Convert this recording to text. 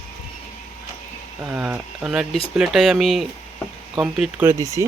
ওনার ডিসপ্লেটাই আমি কমপ্লিট করে দিছি।